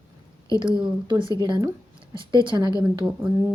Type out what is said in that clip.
ಇದು ತುಳಸಿ ಗಿಡನೂ ಅಷ್ಟೇ ಚೆನ್ನಾಗೇ ಬಂತು.